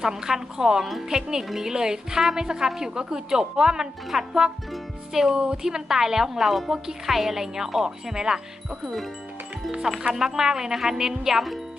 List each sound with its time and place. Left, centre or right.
0.0 s a woman's voice: centre
5.3 s a woman's voice: right
5.6 s a woman's voice: centre
10.1 s a woman's voice: centre